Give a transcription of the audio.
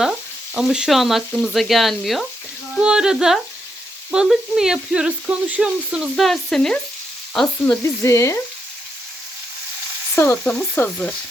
Ama şu an aklımıza gelmiyor. Bu arada balık mı yapıyoruz, konuşuyor musunuz derseniz aslında bizim salatamız hazır.